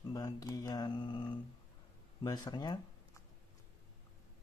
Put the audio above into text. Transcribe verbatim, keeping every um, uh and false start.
Bagian buzzernya.